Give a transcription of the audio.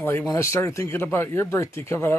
Like when I started thinking about your birthday coming up.